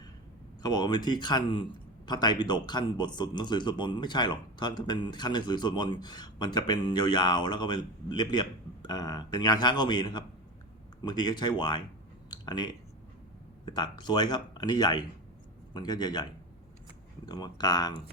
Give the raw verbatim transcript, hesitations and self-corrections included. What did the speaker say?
เขาบอกว่าเป็นที่ขั้นพระไตรปิฎกขั้นบทสุดหนังสือสวดมนต์ไม่ใช่หรอกถ้าจะเป็นขั้นหนังสือสวดมนต์มันจะเป็นยาวๆแล้วก็เป็นเรียบๆอ่าเป็นงาช้างก็มีนะครับ บางทีก็ใช้หวาย อันนี้ ไปตักสวยครับอันนี้ใหญ่ มันก็ใหญ่ๆเอามากลาง